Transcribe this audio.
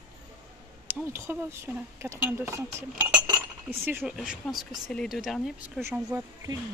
Oh, trop beau celui-là, 82 centimes. Ici, je pense que c'est les deux derniers parce que j'en vois plus.